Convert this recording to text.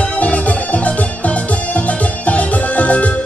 (no speech)